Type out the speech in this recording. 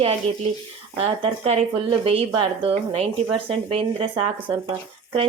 ಆಗಿರಲಿ. ತರಕಾರಿ ಫುಲ್ಲು ಬೇಯಬಾರ್ದು, 90% ಬೆಂದರೆ ಸಾಕು, ಸ್ವಲ್ಪ.